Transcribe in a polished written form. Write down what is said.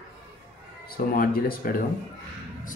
So modulus పెడదాం.